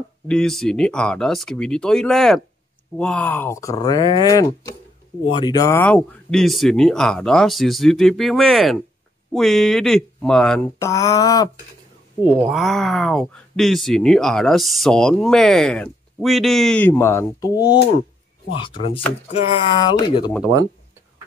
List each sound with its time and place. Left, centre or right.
0.3 s speech: centre
10.9 s speech: centre
12.4 s speech: centre